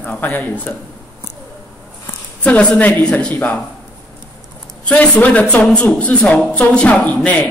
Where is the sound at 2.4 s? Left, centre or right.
Centre.